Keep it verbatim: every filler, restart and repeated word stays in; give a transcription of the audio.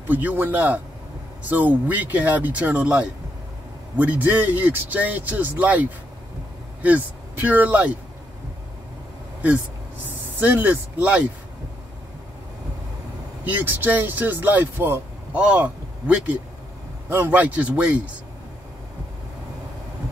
For you and I, so we can have eternal life. What he did, he exchanged his life, his pure life, his sinless life. He exchanged his life for our wicked, unrighteous ways.